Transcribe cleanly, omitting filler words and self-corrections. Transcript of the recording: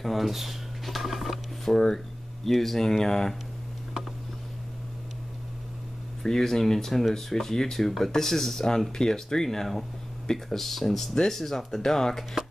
Icons for using Nintendo Switch YouTube, but this is on PS3 now, because since this is off the dock,